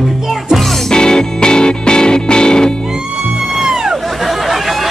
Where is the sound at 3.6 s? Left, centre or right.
Right.